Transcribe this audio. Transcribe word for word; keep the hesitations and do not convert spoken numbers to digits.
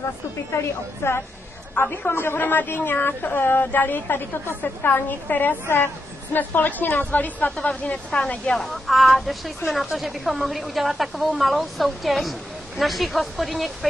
Zastupiteli obce, abychom dohromady nějak e, dali tady toto setkání, které se jsme společně nazvali Svatovavřinecká neděle. A došli jsme na to, že bychom mohli udělat takovou malou soutěž našich hospodyněk.